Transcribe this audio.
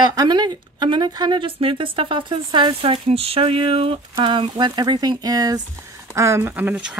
I'm gonna kind of just move this stuff off to the side so I can show you what everything is. I'm gonna try.